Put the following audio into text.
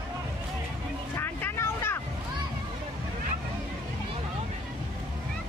छांटा ना उड़ा।